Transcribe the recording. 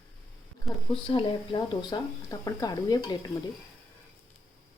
खरपूस झाला आहे आपला डोसा. आता आपण काढूया प्लेटमध्ये.